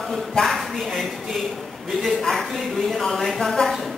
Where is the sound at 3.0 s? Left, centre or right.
Centre.